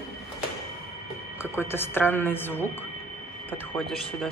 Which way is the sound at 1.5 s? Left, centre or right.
Centre.